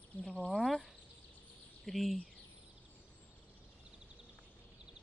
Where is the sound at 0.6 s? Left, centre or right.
Centre.